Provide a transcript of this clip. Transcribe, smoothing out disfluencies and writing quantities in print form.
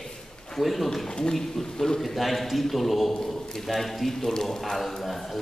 Quello che dà il titolo al